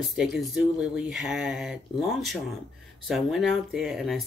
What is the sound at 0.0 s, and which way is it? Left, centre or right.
Speech, centre.